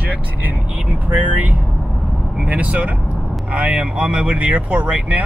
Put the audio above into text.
In Eden Prairie, Minnesota. I am on my way to the airport right now.